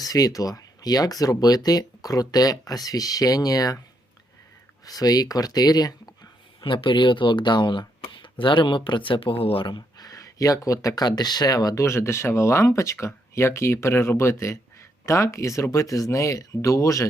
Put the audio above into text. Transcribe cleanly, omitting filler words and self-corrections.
Світло. Як зробити круте освіщення в своїй квартирі на період локдауна? Зараз ми про це поговоримо. Як от така дешева, дуже дешева лампочка, як її переробити так і зробити з неї дуже.